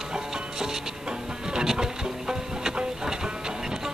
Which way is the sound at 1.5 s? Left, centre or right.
Right.